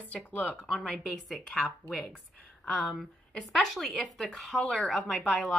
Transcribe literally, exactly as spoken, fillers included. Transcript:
Look on my basic cap wigs, um, especially if the color of my biological